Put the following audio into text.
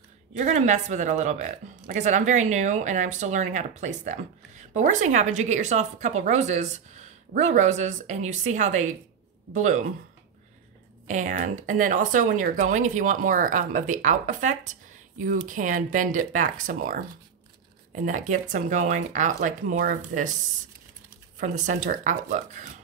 You're gonna mess with it a little bit. Like I said, I'm very new and I'm still learning how to place them. But worst thing happens, you get yourself a couple roses, real roses, and you see how they bloom. And then also when you're going, if you want more of the out effect, you can bend it back some more. And that gets them going out like more of this from the center outlook.